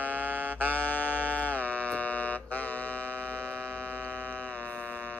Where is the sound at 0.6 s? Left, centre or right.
Left.